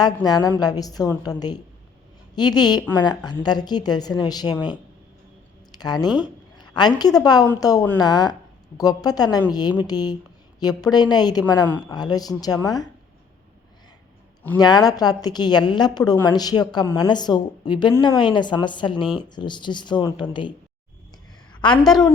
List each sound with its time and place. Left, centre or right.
0.0 s a woman's voice: centre
14.6 s a woman's voice: centre
21.5 s a sound: centre